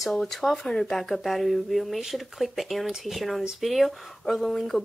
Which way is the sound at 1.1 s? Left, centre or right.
Centre.